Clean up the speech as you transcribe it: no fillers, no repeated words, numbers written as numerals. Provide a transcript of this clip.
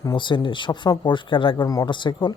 মুছে সবসময় পরিষ্কার রাখবেন মোটরসাইকেল।